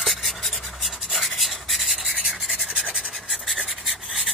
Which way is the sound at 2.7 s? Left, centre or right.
Right.